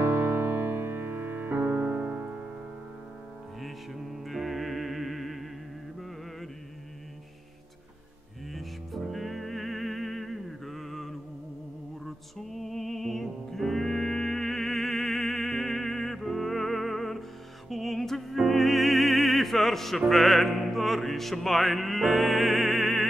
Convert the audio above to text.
Ich nehme nicht, ich pflege nur zu geben, und wie verschwenderisch mein Leben.